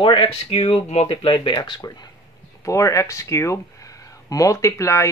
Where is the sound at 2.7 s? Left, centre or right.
Left.